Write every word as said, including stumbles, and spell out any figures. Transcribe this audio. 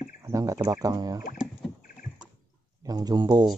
Ada nggak tebakangnya? Yang jumbo.